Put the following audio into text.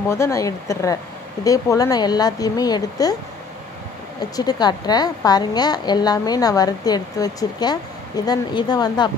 போது நான் எடுத்துடுறேன். இதே போல் நான் எல்லாத்தையுமே எடுத்து வச்சுட்டு காட்டுறேன் பாருங்கள். எல்லாமே நான் வறுத்து எடுத்து வச்சுருக்கேன். இதை வந்து.